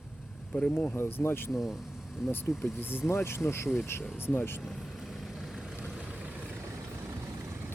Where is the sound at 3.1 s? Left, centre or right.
Left.